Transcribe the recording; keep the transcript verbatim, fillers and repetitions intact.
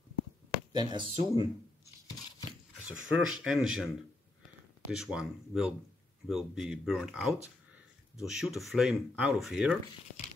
Then as soon as the first engine, this one, will, will be burned out, it will shoot a flame out of here.